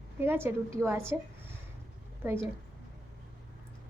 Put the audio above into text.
ঠিক আছে, রুটিও আছে। তো এই যে।